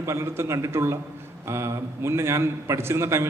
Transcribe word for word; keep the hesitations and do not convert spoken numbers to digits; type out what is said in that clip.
പലയിടത്തും കണ്ടിട്ടുള്ള, ആ, മുന്നേ ഞാൻ പഠിച്ചിരുന്ന ടൈമിൽ.